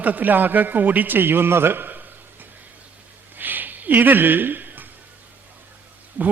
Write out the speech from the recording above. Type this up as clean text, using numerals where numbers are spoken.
ആകെ കൂടി ചെയ്യുന്നത്. ഇതിൽ.